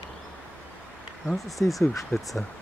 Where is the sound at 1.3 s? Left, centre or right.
Centre.